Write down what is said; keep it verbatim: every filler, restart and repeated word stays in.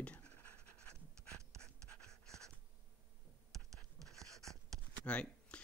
Right?